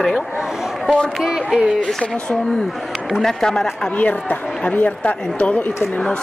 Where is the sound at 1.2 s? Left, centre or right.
Centre.